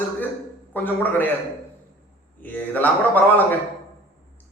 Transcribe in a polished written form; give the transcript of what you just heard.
இருக்கு? கொஞ்சம் கூட கிடையாது. இதெல்லாம் கூட பரவாயில்லைங்க.